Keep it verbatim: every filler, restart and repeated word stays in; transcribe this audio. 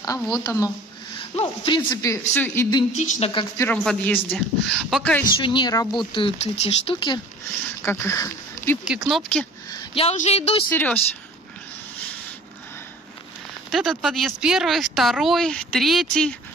А вот оно. Ну, в принципе, все идентично, как в первом подъезде. Пока еще не работают эти штуки, как их, пипки, кнопки. Я уже иду, Сереж. Вот этот подъезд первый, второй, третий.